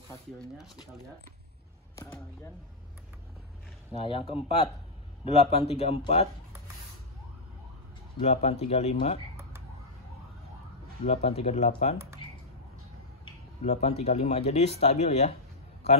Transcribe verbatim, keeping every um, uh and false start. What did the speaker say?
Hasilnya kita lihat. Nah, yang keempat delapan tiga empat, delapan tiga lima, delapan tiga delapan, delapan tiga lima. Jadi stabil ya.